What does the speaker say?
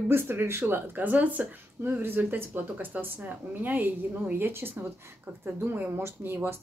Быстро решила отказаться, ну и в результате платок остался у меня, и, ну, я, честно, вот как-то думаю, может, мне его оставить.